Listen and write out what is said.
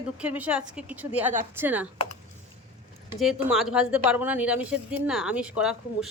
দুঃখের বিষয় আজকে কিছু দেওয়া যাচ্ছে না, যেহেতু মাছ ভাজতে পারবো না, নিরামিষের দিন না, আমিষ করা খুব মুশকিল।